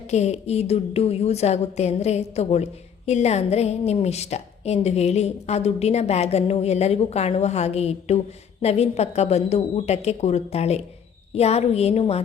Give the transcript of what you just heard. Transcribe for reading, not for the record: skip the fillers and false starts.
ಈ ದುಡ್ಡು ಯೂಸ್ ಆಗುತ್ತೆ ಅಂದರೆ ತಗೊಳ್ಳಿ, ಇಲ್ಲ ಅಂದರೆ ನಿಮ್ಮಿಷ್ಟ ಎಂದು ಹೇಳಿ ಆ ದುಡ್ಡಿನ ಬ್ಯಾಗನ್ನು ಎಲ್ಲರಿಗೂ ಕಾಣುವ ಹಾಗೆ ಇಟ್ಟು ನವೀನ್ ಪಕ್ಕ ಬಂದು ಊಟಕ್ಕೆ ಕೂರುತ್ತಾಳೆ. ಯಾರು ಏನು.